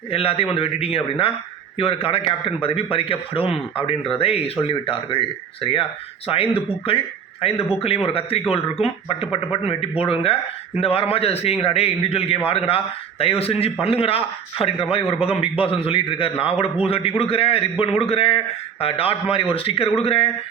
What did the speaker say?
எல்லாத்தையும் வந்து வெட்டிட்டீங்க அப்படின்னா இவருக்கான கேப்டன் பதவி பறிக்கப்படும் அப்படின்றதை சொல்லிவிட்டார்கள். சரியா? ஸோ 5 பூக்கள், 5 பூக்களையும் ஒரு கத்திரிக்கோல் இருக்கும். பட்டு பட்டு பட்டுன்னு வெட்டி போடுங்க. இந்த வாரமாச்சும் அதை செய்யுங்கடா, டே இண்டிவிஜுவல் கேம் ஆடுங்கடா, தயவு செஞ்சு பண்ணுங்கடா அப்படின்ற மாதிரி ஒரு பக்கம் பிக் பாஸ் வந்து சொல்லிட்டு இருக்காரு. நான் கூட பூ சட்டி கொடுக்குறேன், ரிப்பன் கொடுக்குறேன், டாட் மாதிரி ஒரு ஸ்டிக்கர் கொடுக்குறேன்.